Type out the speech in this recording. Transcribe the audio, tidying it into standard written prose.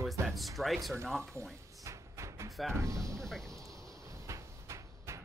Is that strikes are not points. In fact, I wonder if I can...